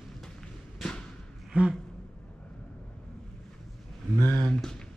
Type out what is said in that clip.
Huh? Man.